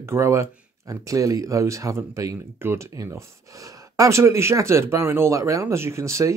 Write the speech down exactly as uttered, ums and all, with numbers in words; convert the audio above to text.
grower, and clearly those haven't been good enough. Absolutely shattered, barring all that round, as you can see.